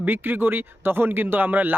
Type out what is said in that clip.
বিক্রি করি তখন কিন্তু আমরা।